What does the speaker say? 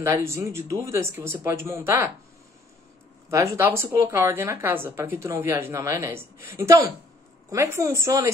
Calendáriozinho de dúvidas que você pode montar vai ajudar você a colocar ordem na casa, para que tu não viaje na maionese. Então, como é que funciona?